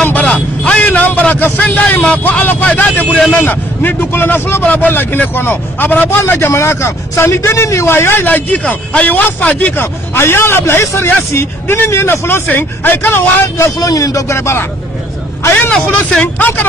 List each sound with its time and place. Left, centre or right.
0.0 s vehicle: centre
3.3 s a man's voice: left
13.7 s speech: left
15.7 s speech: centre